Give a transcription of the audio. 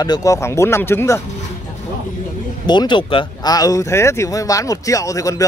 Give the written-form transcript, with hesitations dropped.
Được qua khoảng 4-5 trứng thôi. 40 à? À ừ, thế thì mới bán 1 triệu thì còn được.